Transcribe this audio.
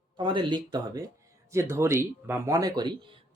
আমাদের লিখতে হবে যে ধরি বা মনে করি।